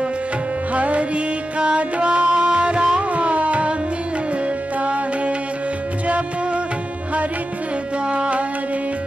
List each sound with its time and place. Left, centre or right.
0.7 s music: right
3.0 s tabla: right
4.8 s music: right
8.1 s music: right